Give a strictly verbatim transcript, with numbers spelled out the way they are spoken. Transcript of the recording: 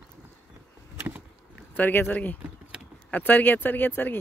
चल घे, चल घे, चल घे, चल घे, चल घे.